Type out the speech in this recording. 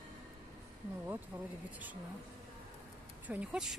Ну вот, вроде бы тишина. Что, не хочешь?